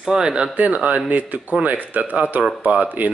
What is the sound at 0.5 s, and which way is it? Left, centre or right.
Speech, right.